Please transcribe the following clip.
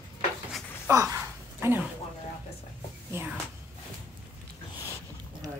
Oh, I know. Wander out this way. Yeah.